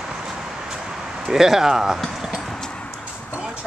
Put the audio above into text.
Yeah.